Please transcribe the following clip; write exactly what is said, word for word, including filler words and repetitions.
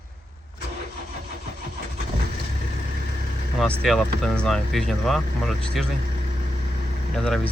Вона стояла тут, я не знаю, тижня два, може чи тиждень. Я зараз.